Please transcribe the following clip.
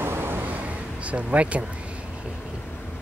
Собакин.